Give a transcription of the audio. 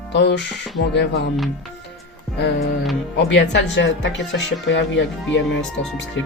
To już mogę wam obiecać, że takie coś się pojawi, jak wbijemy 100 subskrypcji.